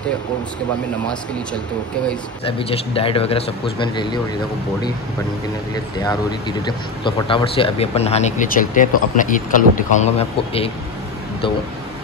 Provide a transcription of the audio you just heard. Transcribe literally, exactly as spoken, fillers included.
और उसके बाद में नमाज़ के लिए चलते हैं। ओके गाइस, अभी जस्ट डाइट वगैरह सब कुछ मैंने ले ली और ये देखो बॉडी बनने के लिए तैयार हो रही धीरे धीरे। तो फटाफट से अभी अपन नहाने के लिए चलते हैं। तो अपना ईद का लुक दिखाऊंगा मैं आपको। एक दो।